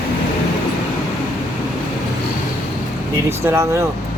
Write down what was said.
Linis na lang ano.